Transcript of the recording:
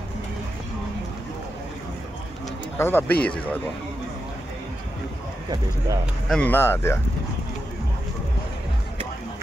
Aika hyvä biisi soi tuo. Mikä biisi tää on? En mä tiedä.